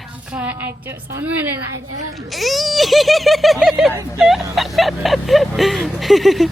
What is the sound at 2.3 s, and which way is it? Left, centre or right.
A woman's voice, centre.